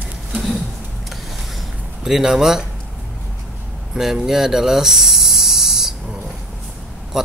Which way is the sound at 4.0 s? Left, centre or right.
Centre.